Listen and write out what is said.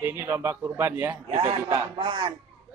Ini lomba kurban ya, 3 juta. Kurban.